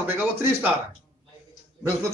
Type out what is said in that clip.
रुपए का, वो 3 स्टार है। भाई उसमें।